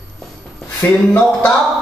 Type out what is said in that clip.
في النقطة.